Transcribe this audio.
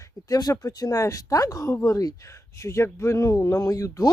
І ти вже починаєш так говорити, що якби, ну, на мою думку,